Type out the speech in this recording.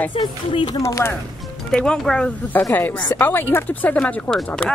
It says to leave them alone. They won't grow. Okay. So, oh wait, you have to say the magic words, Aubrey.